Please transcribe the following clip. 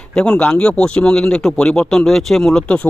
দেখুন, গাঙ্গেয় পশ্চিমবঙ্গে কিন্তু একটু পরিবর্তন রয়েছে। মূলত।